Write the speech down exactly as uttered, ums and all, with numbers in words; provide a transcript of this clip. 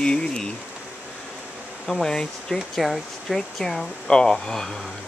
Beauty. Come on, stretch out, stretch out. Oh.